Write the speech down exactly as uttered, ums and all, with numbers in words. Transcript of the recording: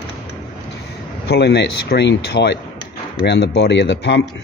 Pulling that screen tight around the body of the pump.